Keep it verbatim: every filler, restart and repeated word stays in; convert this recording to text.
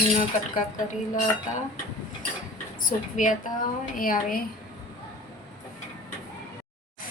કટકા કરેલા હતા, સૂકવ્યા હતા, એ આવે.